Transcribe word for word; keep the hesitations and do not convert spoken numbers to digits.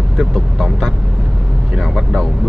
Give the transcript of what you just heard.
Tiếp tục tóm tắt khi nào bắt đầu bước.